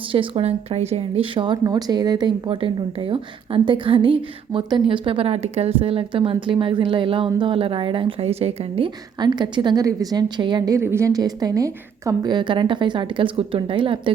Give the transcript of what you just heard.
చేసుకోవడానికి ట్రై చేయండి. Short notes ఏదైతే ఇంపార్టెంట్ ఉంటాయో, అంతేకాని మొత్తం news paper articles లేకపోతే మంత్లీ మ్యాగజైన్లో ఎలా ఉందో అలా రాయడానికి ట్రై చేయకండి. అండ్ ఖచ్చితంగా రివిజన్ చేయండి. రివిజన్ చేస్తేనే current affairs articles గుర్తుంటాయి, లేకపోతే.